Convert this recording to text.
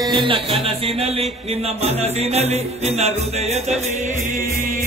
ನಿನ್ನ ಕನಸಿನಲ್ಲಿ, ನಿನ್ನ ಮನಸ್ಸಿನಲ್ಲಿ, ನಿನ್ನ ಹೃದಯದಲ್ಲಿ.